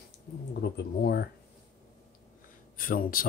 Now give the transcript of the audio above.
A little bit more. Filling some.